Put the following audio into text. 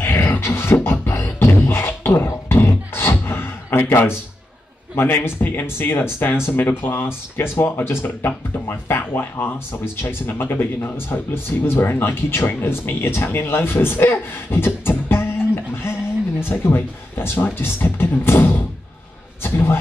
And it goes, my name is PMC, that stands for middle class. Guess what? I just got dumped on my fat white ass. I was chasing a mugger, but you know it was hopeless. He was wearing Nike trainers, me Italian loafers. He took £10 out of my hand in a takeaway. That's right, just stepped in and took it away.